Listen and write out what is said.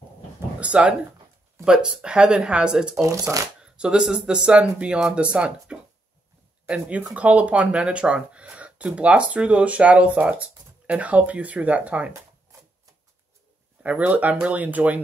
sun, but heaven has its own sun. So this is the sun beyond the sun. And you can call upon Metatron to blast through those shadow thoughts and help you through that time. I'm really enjoying